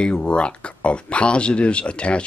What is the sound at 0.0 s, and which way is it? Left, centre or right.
Speech, left.